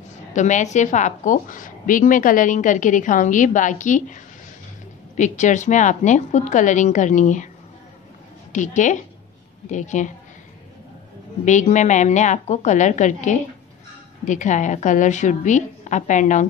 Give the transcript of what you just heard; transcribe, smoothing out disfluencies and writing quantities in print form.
तो मैं सिर्फ आपको बिग में कलरिंग करके दिखाऊंगी, बाकी पिक्चर्स में आपने खुद कलरिंग करनी है, ठीक है। देखें, बिग में मैम ने आपको कलर करके दिखाया। Colour should be up and down.